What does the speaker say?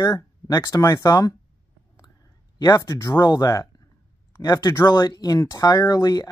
Next to my thumb, you have to drill that. You have to drill it entirely